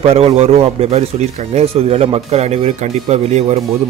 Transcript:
பரவல் வரும் அப்படி மாதிரி சொல்லியிருக்காங்க. ஸோ இதனால மக்கள் அனைவரும் கண்டிப்பாக வெளியே வரும்போது